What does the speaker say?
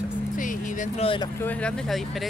Sí, y dentro de los clubes grandes la diferencia.